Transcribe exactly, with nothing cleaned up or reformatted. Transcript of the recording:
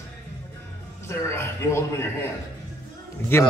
They're, uh, you hold them in your hand. Give